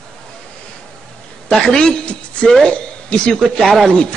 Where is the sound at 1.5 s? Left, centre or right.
Centre.